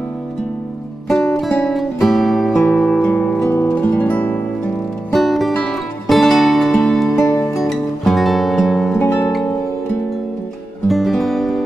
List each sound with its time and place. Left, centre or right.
1.0 s music: centre
2.8 s music: centre
5.1 s music: centre
7.2 s music: left
7.5 s music: centre
10.9 s music: centre